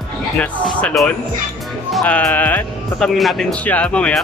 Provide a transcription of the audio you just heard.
na salon. At tatanungin natin siya mamaya.